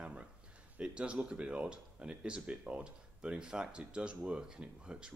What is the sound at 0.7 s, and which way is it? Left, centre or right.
Speech, centre.